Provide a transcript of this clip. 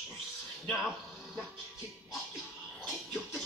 Now, keep your